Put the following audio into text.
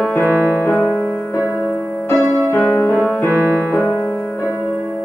(no speech)